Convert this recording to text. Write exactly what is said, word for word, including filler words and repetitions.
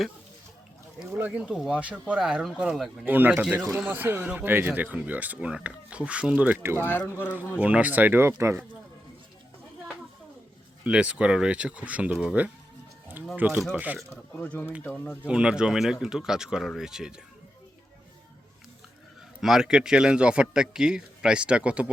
এগুলো কিন্তু ওয়াশের পরে আয়রন করা লাগবে না, এগুলো ওড়নাটা দেখুন। যেরকম আছে ওইরকম। এই যে দেখুন ভিউয়ার্স, ওড়নাটা খুব সুন্দর একটি ওড়না। আয়রন করার কোনো ওড়নার সাইডেও আপনার লেস করা রয়েছে খুব সুন্দরভাবে। ওড়নার মাঝেও চতুর্পাশে। কাজ করা, পুরো জমিনটা ওড়নার। ওনার জমিনে কিন্তু কাজ করা রয়েছে। এই যে মার্কেট চ্যালেঞ্জ অফারটা কি, প্রাইসটা কত?